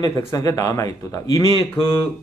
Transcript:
백성에게 남아 있도다. 이미 그